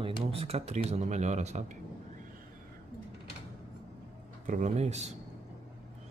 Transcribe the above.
E não cicatriza, não melhora, sabe? O problema é isso.